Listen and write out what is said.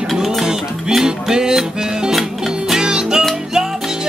Your feet, baby. You don't love me.